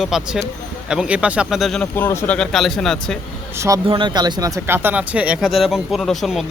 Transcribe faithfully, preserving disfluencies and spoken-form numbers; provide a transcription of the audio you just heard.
পাচ্ছেন। এবং এ পাশে আপনাদের জন্য পনেরোশো টাকার কালেকশন আছে, সব ধরনের কালেকশন আছে। কাতান আছে এক হাজার এবং পনেরোশোর মধ্যে।